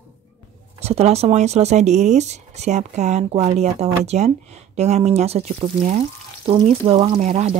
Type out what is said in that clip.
Setelah semuanya selesai diiris, siapkan kuali atau wajan dengan minyak secukupnya. Tumis bawang merah dan